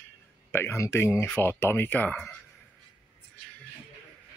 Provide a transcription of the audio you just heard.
Pack hunting for Tomica.